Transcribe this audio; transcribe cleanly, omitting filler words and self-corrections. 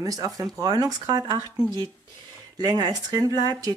Ihr müsst auf den Bräunungsgrad achten, je länger es drin bleibt, je